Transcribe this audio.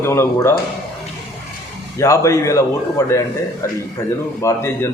కూడా 50,000 ఓట్లు పడ్డాయంటే అది ప్రజలు భారతీయ జనతా.